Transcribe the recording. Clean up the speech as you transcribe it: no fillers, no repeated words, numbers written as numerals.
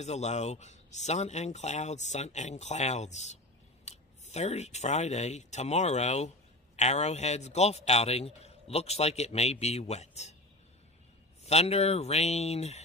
The low, sun and clouds, sun and clouds. Thursday, Friday, tomorrow, Arrowhead's golf outing looks like it may be wet. Thunder, rain,